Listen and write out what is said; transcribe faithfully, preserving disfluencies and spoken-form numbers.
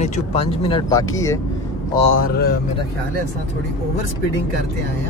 चू पाँच मिनट बाकी है और मेरा ख्याल है असां थोड़ी ओवर स्पीडिंग करते आए हैं।